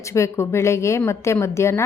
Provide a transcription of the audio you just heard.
ಹಚ್ಚಬೇಕು ಬೆಳಗ್ಗೆ ಮತ್ತು ಮಧ್ಯಾಹ್ನ.